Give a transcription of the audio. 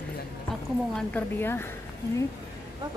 Aku mau nganter dia. Ini.